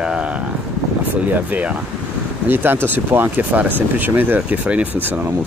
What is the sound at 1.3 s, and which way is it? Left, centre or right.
Speech, right.